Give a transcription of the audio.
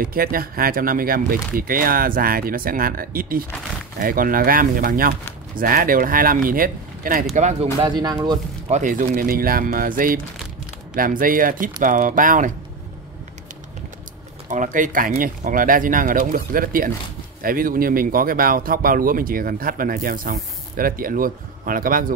Bịch hết nhá, 250g bịch thì cái dài thì nó sẽ ngắn ít đi. Đấy, còn là gam thì bằng nhau. Giá đều là 25.000 hết. Cái này thì các bác dùng đa di năng luôn, có thể dùng để mình làm dây thít vào bao này, hoặc là cây cảnh này, hoặc là đa di năng ở đâu cũng được, rất là tiện này. Đấy, ví dụ như mình có cái bao thóc bao lúa mình chỉ cần thắt vào này cho em xong, rất là tiện luôn. Hoặc là các bác dùng.